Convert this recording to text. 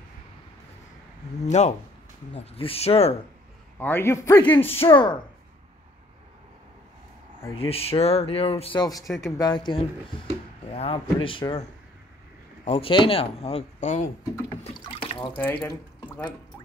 No. No. You sure? Are you freaking sure? Are you sure yourself's kicking back in? Yeah, I'm pretty sure. Okay now. Oh. Okay, then.